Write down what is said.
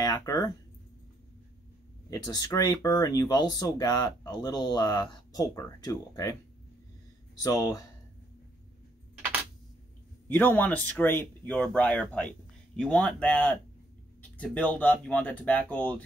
Smacker. It's a scraper, and you've also got a little poker too, okay? So you don't want to scrape your Briarpipe. You want that to build up. You want that tobacco to